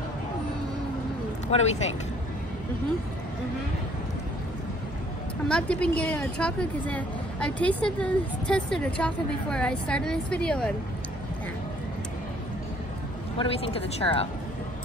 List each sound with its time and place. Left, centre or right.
1.5 s speech: left
5.5 s speech: centre
13.4 s speech: left